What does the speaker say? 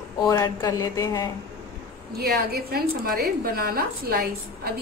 और ऐड कर लेते हैं। ये आगे फ्रेंड्स हमारे बनाना स्लाइस। अब।